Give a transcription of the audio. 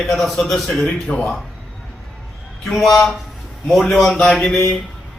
एखादा सदस्य घरी ठेवा किंवा मौल्यवान दागिने.